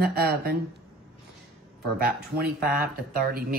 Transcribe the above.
The oven for about 25 to 30 minutes.